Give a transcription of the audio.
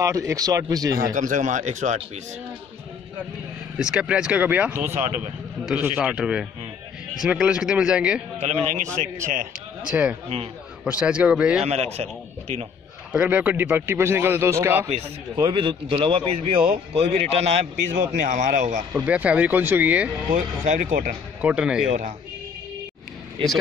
108 piece चाहिए। हाँ, कम से कम 108 पीस। इसका प्राइस क्या होगा भैया? 260 रुपये। 260 रुपये। इसमें कलर्स कितने मिल जाएंगे? कलर मिल जाएंगे 6। 6। और साइज क्या होगा भैया? M L XL तीनों। अगर भैया कोई डिफेक्टिव पीस निकलता तो उसका वापिस, कोई भी धुला हुआ पीस भी हो, कोई भी रिटर्न आए पीस वो अपने हमारा होगा। और भैया फैब्रिक कौन सी होगी ये? कोई fabric cotton. Cotton है प्योर। हाँ। इसका।